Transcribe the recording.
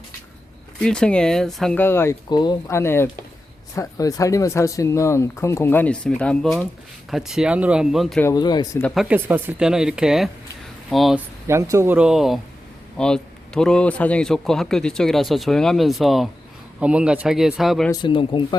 1층에 상가가 있고 안에 살림을 살 수 있는 큰 공간이 있습니다. 한번 같이 안으로 한번 들어가 보도록 하겠습니다. 밖에서 봤을 때는 이렇게 양쪽으로 도로 사정이 좋고 학교 뒤쪽이라서 조용하면서 뭔가 자기의 사업을 할 수 있는